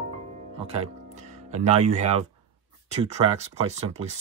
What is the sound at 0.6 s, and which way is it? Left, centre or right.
Music, centre.